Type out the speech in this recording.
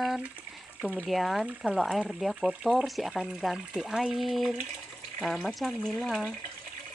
Kemudian kalau air dia kotor, saya akan ganti air. Nah, macam ni lah.